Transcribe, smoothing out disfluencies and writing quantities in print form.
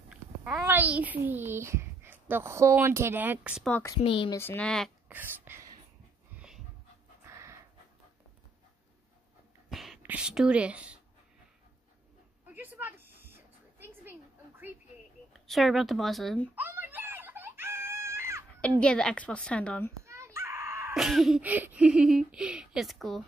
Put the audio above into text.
Ivy! The haunted Xbox meme is next. Let's do this. I'm just about to. Things have been creepy lately. Sorry about the buzzing. Oh my god! And get the Xbox turned on. It's cool.